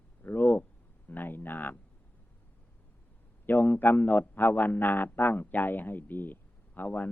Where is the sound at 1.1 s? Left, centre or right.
Left.